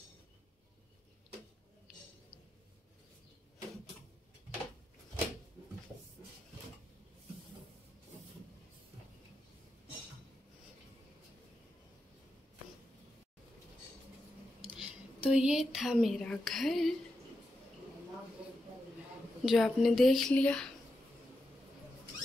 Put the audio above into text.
तो ये था मेरा घर जो आपने देख लिया।